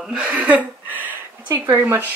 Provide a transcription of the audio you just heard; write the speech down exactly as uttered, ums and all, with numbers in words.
I take very much